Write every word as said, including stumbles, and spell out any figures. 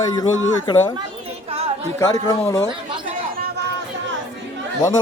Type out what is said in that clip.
ఈరోజు ఇక్కడ ఈ కార్యక్రమంలో వంద.